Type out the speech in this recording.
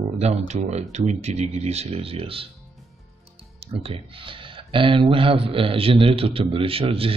down to 20 degrees Celsius. Okay, and we have generator temperature. This